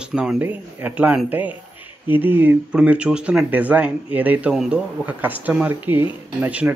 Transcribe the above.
చూస్తున్నామండి. ఎట్లా అంటే ఇది ఇప్పుడు మీరు చూస్తున్న డిజైన్ ఏదైతే ఉందో ఒక కస్టమర్కి నచ్చిన.